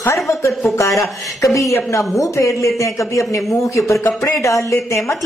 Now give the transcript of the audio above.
हर वक्त पुकारा। कभी ये अपना मुंह फेर लेते हैं, कभी अपने मुंह के ऊपर कपड़े डाल लेते हैं। मतलब।